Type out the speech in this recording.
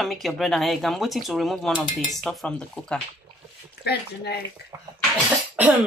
Make your bread and egg. I'm waiting to remove one of the stuff from the cooker. Bread and egg.